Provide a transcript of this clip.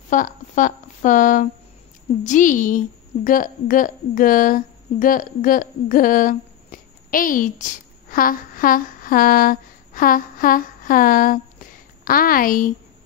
F, F, F. G, G, G, G, G, G, G. H, H, H, H, H, H, H. I.